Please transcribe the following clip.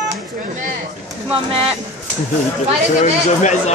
Come on, Matt. Give it to him.